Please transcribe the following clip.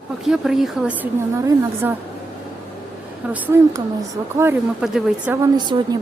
Так, я приїхала сьогодні на ринок за рослинками з акваріуму подивитися, а вони сьогодні.